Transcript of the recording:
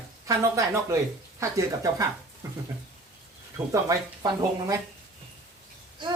ถ้าน็อกได้น็อกเลย ถ้าเจอกับเจ้าภาพ ถูกต้องไหมฟันธงไหม?